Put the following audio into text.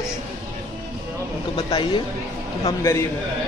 उनको बताइए कि हम गरीब हैं।